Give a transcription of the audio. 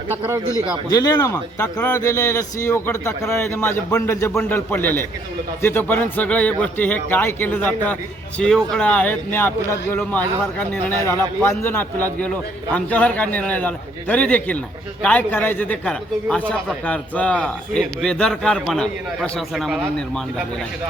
तक्रार दिली का आपण? दिले ना मग तक्रार दिले, सीईओकडे तक्रार आहे, माझे बंडलचे बंडल पडलेले आहे. तिथपर्यंत सगळं हे गोष्टी हे काय केलं जातं, सीईओकडे आहेत. मी अपिलात गेलो, माझ्यासारखा निर्णय झाला, 5 जण अपिलात गेलो, आमच्यासारखा निर्णय झाला, तरी देखील नाही. काय करायचं ते करा, अशा प्रकारचा एक बेदरकारपणा प्रशासनामध्ये निर्माण झालेला आहे.